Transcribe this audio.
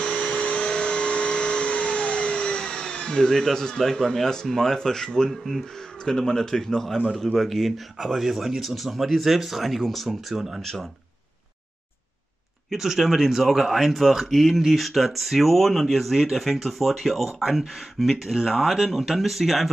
Ihr seht, das ist gleich beim ersten Mal verschwunden. Jetzt könnte man natürlich noch einmal drüber gehen, aber wir wollen jetzt uns nochmal die Selbstreinigungsfunktion anschauen. Hierzu stellen wir den Sauger einfach in die Station und ihr seht, er fängt sofort hier auch an mit Laden und dann müsst ihr hier einfach